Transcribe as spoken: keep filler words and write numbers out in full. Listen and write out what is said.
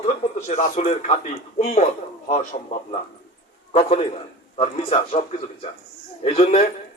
পর্যন্ত সে রাসূলের খাঁটি উম্মত হওয়া সম্ভব না, কখনোই না। তার মিছা, সবকিছু মিছা। এই জন্য।